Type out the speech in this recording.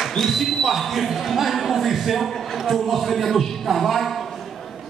Dos cinco partidos que mais me convenceu foi o nosso vereador Chico Carvalho.